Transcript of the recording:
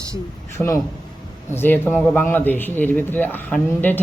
শোনো, যে তোমাকে বাংলাদেশ এর ভিতরে 100।